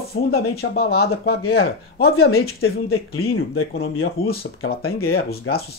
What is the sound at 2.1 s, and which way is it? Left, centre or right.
Speech, left.